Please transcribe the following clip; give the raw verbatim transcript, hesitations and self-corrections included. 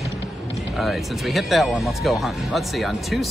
All right, since we hit that one, let's go hunting. Let's see, on two.